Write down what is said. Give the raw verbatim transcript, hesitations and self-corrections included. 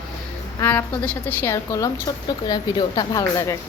আর আপনাদের সাথে শেয়ার করলাম ছোট্ট করে ভিডিওটা, ভালো লাগে।